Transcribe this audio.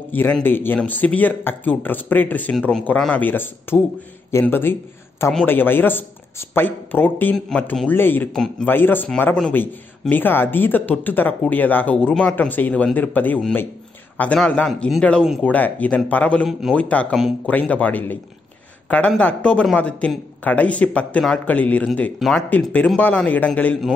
2 எனும் severe acute respiratory syndrome corona virus 2 என்பது தம்முடைய virus spike protein மற்றும் உள்ளே இருக்கும் வைரஸ் மரபணுவை மிக அதீத தொற்று தரக்கூடியதாக உருமாற்றம் செய்து வந்திருப்பதே உண்மை. அதனால்தான் இன்றளவும் கூட இதன் பரவலும் நோய் தாக்கமும் குறைந்த பாடில்லை. கடந்த அக்டோபர் மாதத்தின் கடைசி 10 நாட்களில் இருந்து நாட்டில் பெரும்பாலான இடங்களில்.